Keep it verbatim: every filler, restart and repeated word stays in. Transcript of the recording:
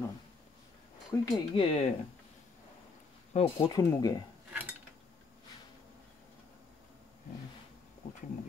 그러니까 이게 고출무게, 고출무게.